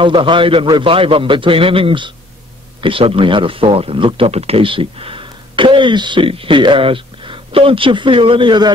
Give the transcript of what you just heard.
Aldehyde and revive him between innings. He suddenly had a thought and looked up at Casey. "Casey," he asked, "don't you feel any of that